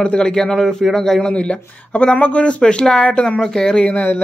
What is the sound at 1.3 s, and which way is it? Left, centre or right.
A man's voice, left.